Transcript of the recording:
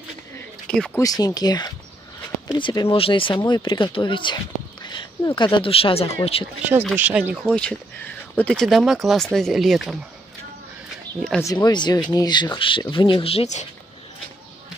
Такие вкусненькие. В принципе, можно и самой приготовить. Ну, когда душа захочет. Сейчас душа не хочет. Вот эти дома классно летом. А зимой в них жить.